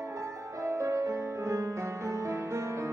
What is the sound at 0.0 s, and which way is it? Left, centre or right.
Music, right.